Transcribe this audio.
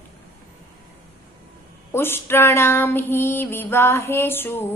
ઉષ્ટ્રાણામ હિ વિવાહેષુ.